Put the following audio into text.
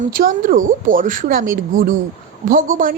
রামচন্দ্র পরশুরামের গুরু, ভগবান।